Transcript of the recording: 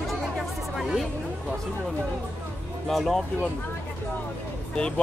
Dimoun pe aste sa bann Wi, plastik, bann loto. Lalanp, bann loto. E